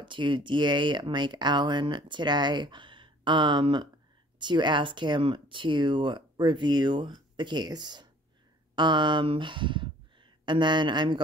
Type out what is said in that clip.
To DA Mike Allen today to ask him to review the case. And then I'm